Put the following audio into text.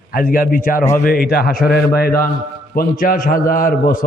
আজকে বিচার হবে, এটা হাসরের ময়দান। 50,000 বছর।